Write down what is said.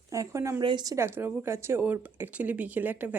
এখন আমরা এসেছি ডাক্তারবাবুর কাছে। ওর অ্যাকচুয়ালি বিকেলে একটা।